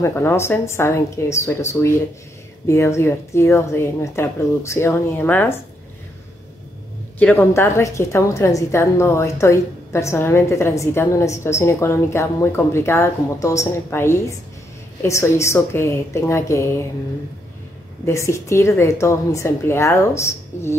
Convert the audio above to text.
Me conocen, saben que suelo subir videos divertidos de nuestra producción y demás. Quiero contarles que estamos transitando, estoy personalmente transitando una situación económica muy complicada, como todos en el país. Eso hizo que tenga que desistir de todos mis empleados y